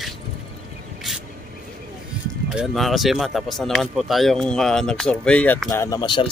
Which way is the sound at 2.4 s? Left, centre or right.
Centre.